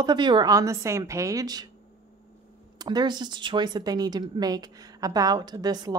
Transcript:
Both of you are on the same page. There's just a choice that they need to make about this